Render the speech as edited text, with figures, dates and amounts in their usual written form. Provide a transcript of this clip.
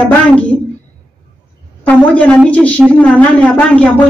Bangi pamoja na miche 28 ya bangi ambayo.